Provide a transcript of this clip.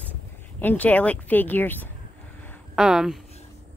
Angelic figures.